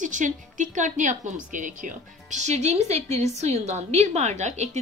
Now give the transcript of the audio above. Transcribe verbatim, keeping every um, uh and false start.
İçin dikkatli yapmamız gerekiyor. Pişirdiğimiz etlerin suyundan bir bardak ekledik.